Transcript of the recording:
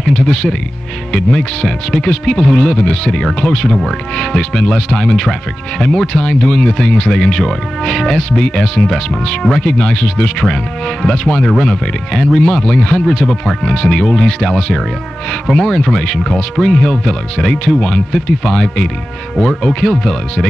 Into the city. It makes sense because people who live in the city are closer to work. They spend less time in traffic and more time doing the things they enjoy. SBS Investments recognizes this trend. That's why they're renovating and remodeling hundreds of apartments in the Old East Dallas area. For more information, call Spring Hill Villas at 821-5580 or Oak Hill Villas at